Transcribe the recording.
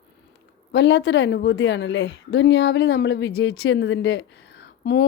വല്ലാത്തൊരു അനുഭൂതിയാണല്ലേ ദുനിയാവിൽ നമ്മൾ വിജയിച്ചു എന്നതിന്റെ.